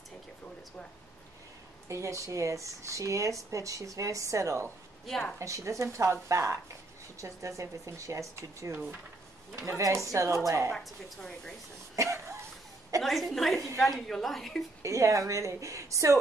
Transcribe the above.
Take it for what it's worth. Yes, she is. She is, but she's very subtle. Yeah. And she doesn't talk back. She just does everything she has to do in a very subtle way. You can't talk back to Victoria Grayson. Not if you value your life. Yeah, really. So.